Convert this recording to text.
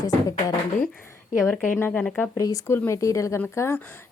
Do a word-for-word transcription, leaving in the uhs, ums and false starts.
చేసి పెట్టారండి. ఎవరికైనా కనుక pre school material కనుక.